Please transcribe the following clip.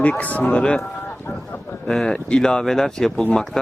Kısımları ilaveler yapılmakta.